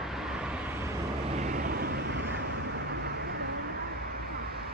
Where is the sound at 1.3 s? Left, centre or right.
Right.